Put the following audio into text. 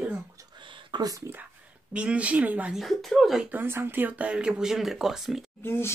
일어난 거죠. 그렇습니다. 민심이 많이 흐트러져 있던 상태였다 이렇게 보시면 될 것 같습니다. 민심.